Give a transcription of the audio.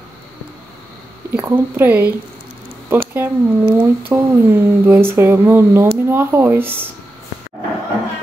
E comprei, porque é muito lindo. Ele escreveu meu nome no arroz.